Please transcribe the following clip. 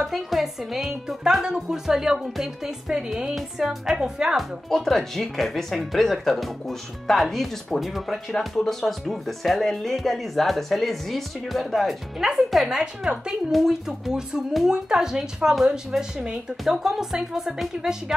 Tem conhecimento, tá dando curso ali há algum tempo, tem experiência, é confiável? Outra dica é ver se a empresa que está dando o curso tá ali disponível para tirar todas as suas dúvidas, se ela é legalizada, se ela existe de verdade. E nessa internet, meu, tem muito curso, muita gente falando de investimento. Então, como sempre, você tem que investigar.